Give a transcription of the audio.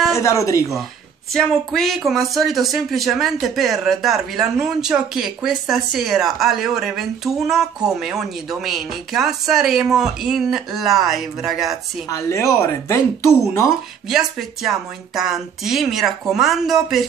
E da Rodrigo. Siamo qui come al solito semplicemente per darvi l'annuncio che questa sera alle ore 21, come ogni domenica, saremo in live, ragazzi. Alle ore 21. Vi aspettiamo in tanti, mi raccomando, perché